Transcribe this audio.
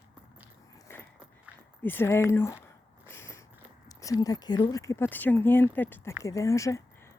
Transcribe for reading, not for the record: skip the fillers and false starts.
W Izraelu są takie rurki podciągnięte, czy takie węże.